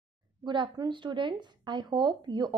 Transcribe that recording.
Good afternoon students. I hope you